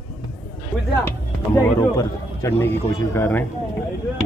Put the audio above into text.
हम और ऊपर चढ़ने की कोशिश कर रहे हैं।